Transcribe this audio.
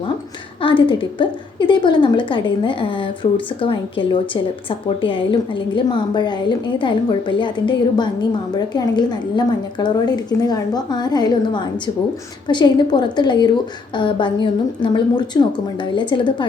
ആദ്യത്തെ ടിപ്പ്, ഇതേപോലെ നമ്മൾ കടയിൽ നിന്ന് ഫ്രൂട്ട്സൊക്കെ വാങ്ങിക്കല്ലോ, ചില സപ്പോർട്ടി ആയാലും അല്ലെങ്കിൽ മാമ്പഴമായാലും ഏതായാലും കുഴപ്പമില്ല. അതിന്റെ ഈ ഒരു ഭംഗി, മാമ്പഴമൊക്കെ ആണെങ്കിൽ നല്ല മഞ്ഞ കളറോടെ ഇരിക്കുന്നത് കാണുമ്പോൾ ആരായാലും ഒന്ന് വാങ്ങിച്ചു പോകും. പക്ഷേ അതിന്റെ പുറത്തുള്ള ഈ ഒരു ഭംഗിയൊന്നും നമ്മൾ മുറിച്ച് നോക്കുമ്പോൾ ഉണ്ടാവില്ല. ചിലത്.